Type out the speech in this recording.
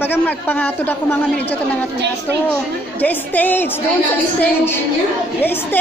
Bagam agpangato da ko mga minidya tanangat nga to. Jay stage, doon sa stage. Jay stage.